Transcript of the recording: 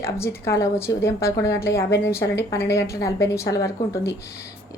అభిజిత్ కాలం వచ్చి ఉదయం 11:50 నుండి 12:40 వరకు ఉంటుంది.